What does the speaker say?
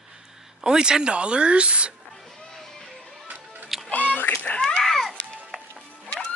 Only $10? Oh, look at that.